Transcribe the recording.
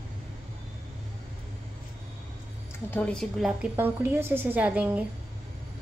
थोड़ी सी गुलाब की पंखुड़ियों से सजा देंगे।